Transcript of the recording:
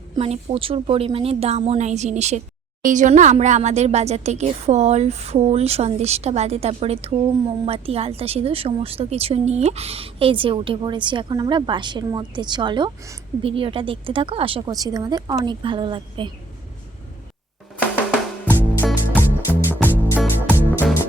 মানে প্রচুর পরিমাণে দামও নাই জিনিসের। এই জন্য আমরা আমাদের বাজার থেকে ফল, ফুল, সন্দেশটা বাদে তারপরে ধূপ, মোমবাতি, আলতা সিঁদুর সমস্ত কিছু নিয়ে এই যে উঠে পড়েছি এখন আমরা বাসের মধ্যে। চলো ভিডিওটা দেখতে থাকো, আশা করছি তোমাদের অনেক ভালো লাগবে।